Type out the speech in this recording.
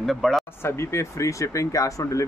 बड़ा सभी पे free shipping, cash on delivery.